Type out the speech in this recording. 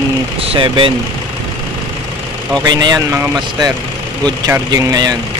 7. Okay na yan mga master. Good charging na yan.